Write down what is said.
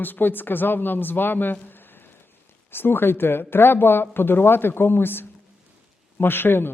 Господь сказав нам з вами: слухайте, треба подарувати комусь машину.